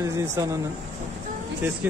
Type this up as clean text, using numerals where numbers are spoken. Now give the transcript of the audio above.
İnsanının keskin.